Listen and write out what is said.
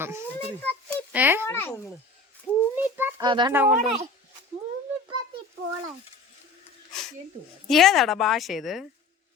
ഏ, അതാണ്ടാ കൊണ്ടു. ഏതാടാ ഭാഷ ഇത്?